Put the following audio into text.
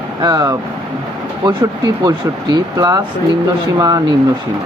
65 65 plus নিম্নসীমা নিম্নসীমা।